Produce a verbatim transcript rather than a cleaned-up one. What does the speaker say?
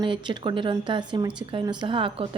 ಹೆಚ್ಚಿಟ್ಕೊಂಡಿರುವಂಥ ಹಸಿಮೆಣ್ಸಿಕಾಯಿನೂ ಸಹ ಹಾಕೋತಾ.